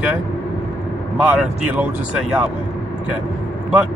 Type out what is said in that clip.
Okay? Modern theologians say Yahweh. Okay? But